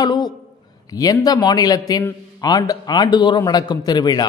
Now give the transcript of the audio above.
எந்த மாநிலத்தின் ஆண்டுதோறும் நடக்கும் திருவிழா?